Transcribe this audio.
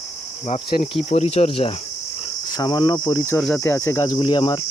ভাবছেন কি পরিচর্যা? সামান্য পরিচর্যাতে আছে গাছগুলি আমার।